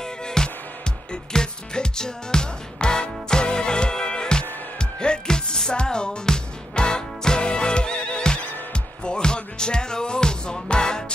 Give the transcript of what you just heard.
It gets the picture. It gets the sound. 400 channels on my